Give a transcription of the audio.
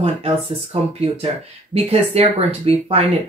Else's computer, because they're going to be finding